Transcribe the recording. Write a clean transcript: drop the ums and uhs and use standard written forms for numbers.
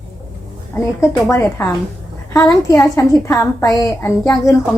อันนี้คือตัวบ่ได้ถามหาลังเทียฉันสิถามไปอันอย่างอื่นของ